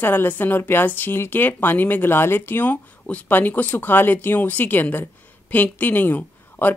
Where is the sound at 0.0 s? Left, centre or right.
Left.